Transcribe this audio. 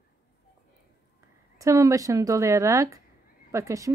Tığımın başını dolayarak bakın şimdi.